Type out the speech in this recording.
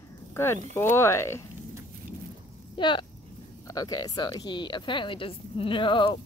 Good boy. Yeah. Okay, so he apparently does no.